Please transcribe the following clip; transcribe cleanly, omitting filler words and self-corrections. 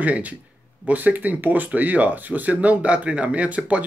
Gente, você que tem posto aí, ó, se você não dá treinamento, você pode